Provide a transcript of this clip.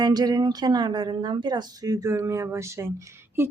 Tencerenin kenarlarından biraz suyu görmeye başlayın. Hiç.